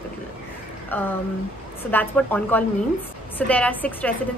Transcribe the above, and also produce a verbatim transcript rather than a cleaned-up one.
Um, so that's what on-call means. So there are six residents.